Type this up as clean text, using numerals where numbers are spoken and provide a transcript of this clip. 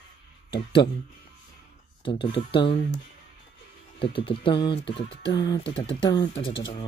Dun dun. Dun dun dun dun. Dun dun dun dun dun dun dun dun dun dun dun dun.